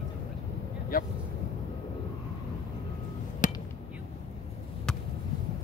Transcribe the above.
Yep.